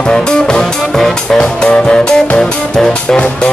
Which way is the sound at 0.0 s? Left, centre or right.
Centre.